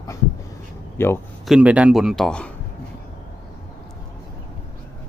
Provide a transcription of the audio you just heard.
เดี๋ยวขึ้นไปด้านบนต่อ